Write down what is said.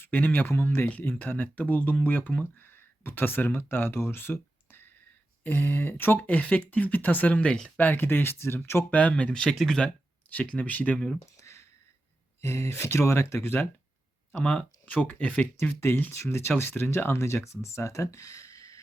Benim yapımım değil. İnternette buldum bu yapımı. Bu tasarımı daha doğrusu. Çok efektif bir tasarım değil. Belki değiştiririm. Çok beğenmedim. Şekli güzel. Şekline bir şey demiyorum. Fikir olarak da güzel. Ama çok efektif değil. Şimdi çalıştırınca anlayacaksınız zaten.